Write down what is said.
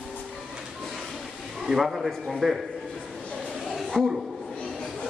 Y van a responder: juro.